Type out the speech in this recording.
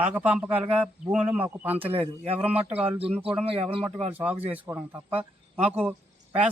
భాగ పంపకాలుగా భూములు మాకు పంచలేదు. ఎవరి మట్టుకు వాళ్ళు దున్నుకోవడం, ఎవరి మట్టుకు వాళ్ళు సాగు చేసుకోవడం తప్ప మాకు.